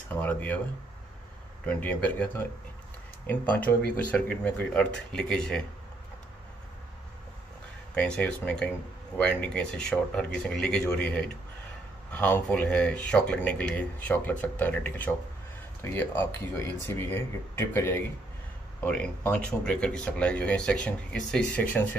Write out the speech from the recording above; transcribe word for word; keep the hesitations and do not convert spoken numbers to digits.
हमारा दिया हुआ है ट्वेंटी एम्पेयर का। तो इन पांचों में भी कोई सर्किट में कोई अर्थ लीकेज है, कहीं से उसमें कहीं वाइंडिंग कहीं से शॉर्ट, हर किसी की लीकेज हो रही है, हार्मफुल है, शॉक लगने के लिए शॉक लग सकता है, इलेक्ट्रिकल शॉक। तो ये आपकी जो L C B है ये ट्रिप कर जाएगी और इन पांचों ब्रेकर की सप्लाई जो है सेक्शन इससे इस सेक्शन से।